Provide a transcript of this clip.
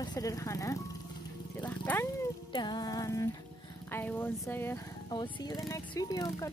Sederhana. Silahkan, dan I will see you the next video. God.